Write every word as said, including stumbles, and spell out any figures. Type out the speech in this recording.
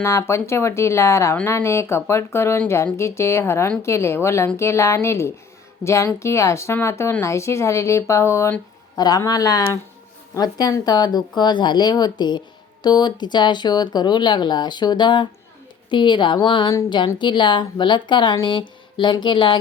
पंचवटीला रावणाने कपट करून जानकीचे हरण केले व लंकेला नेली. जानकी आश्रमातून नाहीशी झालेली पाहून रामाला अत्यंत दुःख झाले होते. तो तिचा शोध करू लागला. शोधार्थी रावण जानकीला बलात्काराने लंकेला.